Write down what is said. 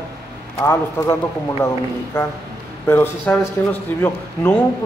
Ah, lo estás dando como la dominical. Pero sí sabes quién lo escribió. No, pues.